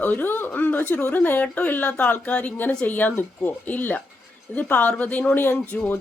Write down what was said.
ഒരു എന്താ വെച്ചാൽ ഒരു നേട്ടവും ഇല്ലാത്ത ആൾക്കാർ ഇങ്ങനെ ചെയ്യാൻ നിൽക്കുമോ? ഇല്ല. ഇത് പാർവതിനോട് ഞാൻ.